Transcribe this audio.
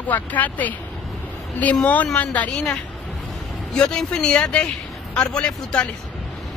Aguacate, limón, mandarina y otra infinidad de árboles frutales.